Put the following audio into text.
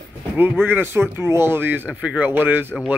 We're going to sort through all of these and figure out what is and what